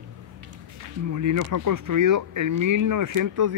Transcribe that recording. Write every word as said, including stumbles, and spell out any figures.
El molino fue construido en mil novecientos.